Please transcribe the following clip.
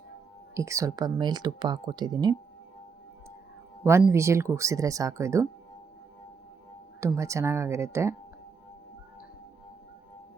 ಈಗ ಸ್ವಲ್ಪ ಮೇಲೆ ತುಪ್ಪ ಹಾಕೋತಿದ್ದೀನಿ. ಒಂದು ವಿಜಿಲ್ ಕೂಗಿಸಿದ್ರೆ ಸಾಕು, ಇದು ತುಂಬ ಚೆನ್ನಾಗಾಗಿರುತ್ತೆ.